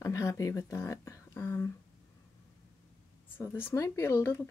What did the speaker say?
I'm happy with that. So this might be a little